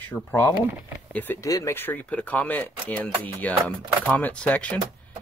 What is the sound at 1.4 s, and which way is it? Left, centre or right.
Speech, left.